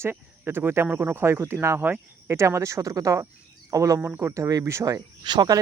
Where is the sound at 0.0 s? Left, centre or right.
Right.